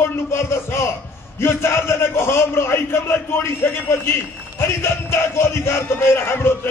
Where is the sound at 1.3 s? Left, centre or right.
Left.